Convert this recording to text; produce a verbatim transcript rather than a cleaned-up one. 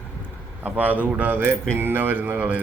അപ്പോൾ അതുകൂടാതെ പിന്നെ വരുന്ന കളേഴ്സ്.